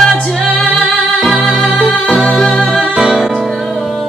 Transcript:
Georgia.